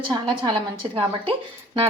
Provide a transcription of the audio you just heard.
చాలా చాలా మంచిది కాబట్టి నా.